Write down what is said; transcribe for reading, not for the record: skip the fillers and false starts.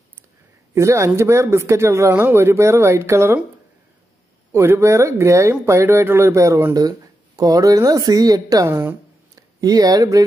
ഇതിൽ 5 പേർ ബിസ്ക്കറ്റ് കളറാണ്, ഒരു പേർ വൈറ്റ് കളറും ഒരു പേർ ഗ്രേയും പൈഡുമായിട്ടുള്ള ഒരു പേരുമുണ്ട്. കോഡ് വരുന്നത് C8 ആണ്. ഈ 7 ബ്രീഡ്.